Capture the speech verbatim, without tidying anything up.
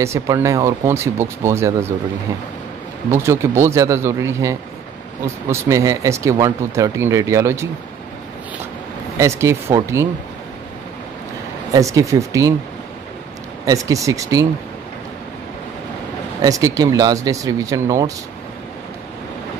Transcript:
कैसे पढ़ना है और कौन सी बुक्स बहुत ज़्यादा ज़रूरी हैं। बुक्स जो कि बहुत ज़्यादा ज़रूरी हैं उस उसमें है S K one to thirteen radiology, S K fourteen, S K fifteen, S K sixteen, S K Kim last days revision notes।